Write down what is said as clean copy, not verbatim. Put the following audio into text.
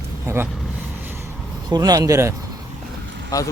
हा बघा, पूर्ण अंधेर आहे.